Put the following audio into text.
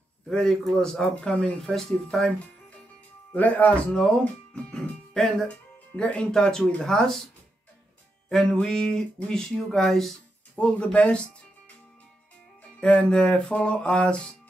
Very close upcoming festive time. Let us know and get in touch with us. And we wish you guys all the best, and follow us.